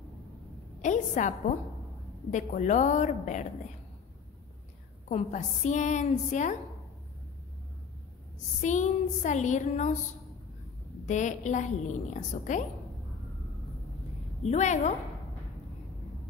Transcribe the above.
El sapo de color verde. Con paciencia, sin salirnos de las líneas, ¿ok? Luego